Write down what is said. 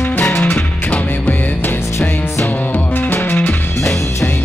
Coming with his chainsaw, making chainsaw.